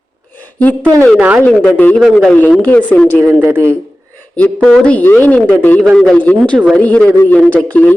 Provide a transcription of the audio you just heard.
இத்தனை நாள் இந்த தெய்வங்கள் எங்கே சென்றிருந்தது? இப்போது ஏன் இந்த தெய்வங்கள் இன்று வருகிறது என்ற கேள்வி.